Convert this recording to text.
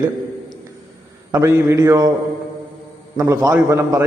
അപ്പോൾ ഈ വീഡിയോ നമ്മൾ ഭാവി ഫലം.